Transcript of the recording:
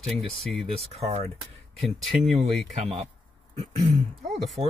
To see this card continually come up. Oh, the Four